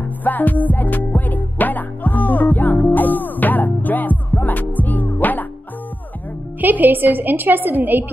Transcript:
Hey Pacers, interested in AP